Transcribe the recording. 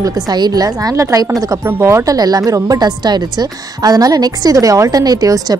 உங்களுக்கு சைடில் சாண்டில் ட்ரை பண்ணதுக்கப்புறம் பாட்டில் எல்லாமே ரொம்ப டஸ்ட் ஆயிடுச்சு. அதனால நெக்ஸ்ட் இதோடைய ஆல்டர்னேட்டிவ் ஸ்டெப்.